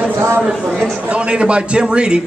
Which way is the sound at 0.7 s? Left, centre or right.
Centre.